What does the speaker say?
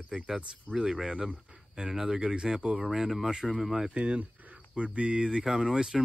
I think that's really random. And another good example of a random mushroom, in my opinion, would be the common oyster.